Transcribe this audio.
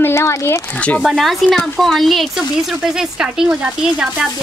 मिलने वाली है। और बनारसी में आपको ओनली 120 रुपए से स्टार्टिंग हो जाती है, जहाँ पे आप।